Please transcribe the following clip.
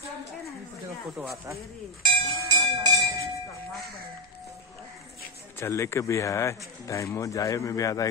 Photo आता है। चले के भी है टाइमो जाए में भी आधा।